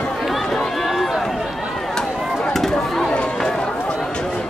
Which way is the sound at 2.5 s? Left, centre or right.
Centre.